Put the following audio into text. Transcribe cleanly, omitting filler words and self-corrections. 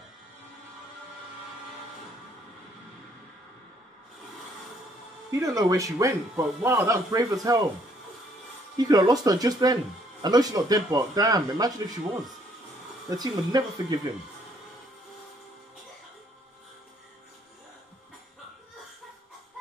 He don't know where she went, but wow, that was brave as hell. He could have lost her just then. I know she's not dead, but damn, imagine if she was. The team would never forgive him.